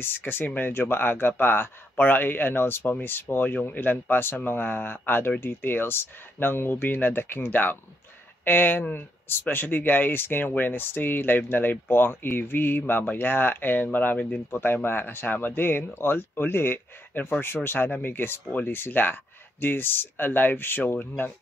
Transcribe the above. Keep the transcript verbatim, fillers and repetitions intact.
Kasi medyo maaga pa para i-announce po mismo yung ilan pa sa mga other details ng movie na The Kingdom. And especially guys, ngayong Wednesday, live na live po ang E V mamaya, and marami din po tayong makakasama din all, uli, and for sure sana may guest po uli sila this uh, live show ng